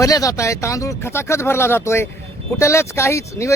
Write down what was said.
भरले जात आहे, तांदूळ खचाखच भरला जातोय, कुठल्याच काहीच निवेदन.